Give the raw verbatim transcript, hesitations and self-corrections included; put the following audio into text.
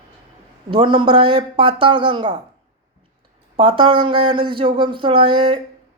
दोन नंबर आहे पाताळगंगा. पाताळगंगा या नदीचे उगमस्थळ आहे.